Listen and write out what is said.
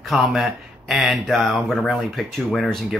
comment, and I'm going to randomly pick two winners and give